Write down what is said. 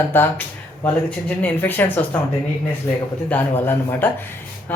అంతా వాళ్ళకి చిన్న చిన్న ఇన్ఫెక్షన్స్ వస్తూ ఉంటాయి నీట్నెస్ లేకపోతే, దానివల్ల అనమాట.